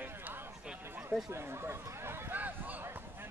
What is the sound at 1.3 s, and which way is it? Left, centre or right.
Speech, right.